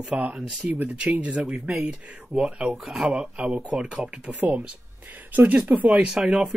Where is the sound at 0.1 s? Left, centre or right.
Right.